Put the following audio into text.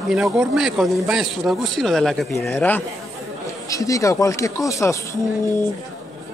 Mina Gourmet con il maestro D'Agostino della Capinera. Ci dica qualche cosa su.